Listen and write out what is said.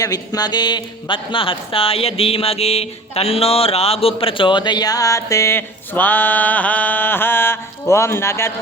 வித்மகே பத்மஹஸ்தாய தீமகி தன்னோ ராகு பிரச்சோதயாத் ஸ்வாஹா. ஓம்.